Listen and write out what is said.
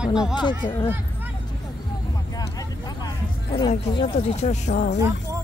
Nó chết rồi. Cái là cái tôi đi cho sò.